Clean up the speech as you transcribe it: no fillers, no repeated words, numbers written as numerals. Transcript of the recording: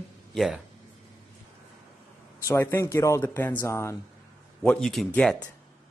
Yeah. So I think it all depends on what you can get.